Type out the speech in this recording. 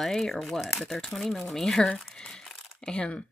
or what, but they're 20 millimeter, and